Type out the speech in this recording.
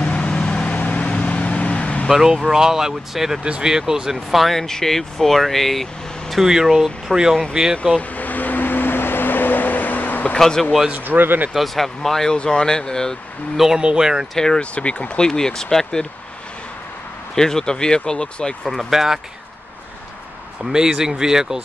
But overall, I would say that this vehicle is in fine shape for a 2-year-old pre-owned vehicle. Because it was driven, it does have miles on it. Normal wear and tear is to be completely expected. Here's what the vehicle looks like from the back. Amazing vehicle.